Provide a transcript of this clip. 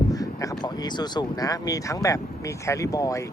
นะครับของ Isuzu นะ มีทั้งแบบมี Carry Boy.